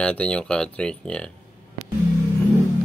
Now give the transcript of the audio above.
Natin yung cartridge niya.